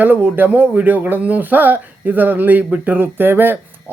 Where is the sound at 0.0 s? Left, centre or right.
Right.